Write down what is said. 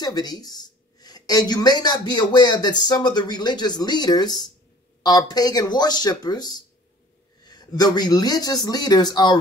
Activities, and you may not be aware that some of the religious leaders are pagan worshipers. The religious leaders are